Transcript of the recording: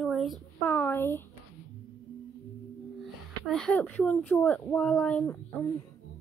Anyways, bye. I hope you enjoy it while I'm.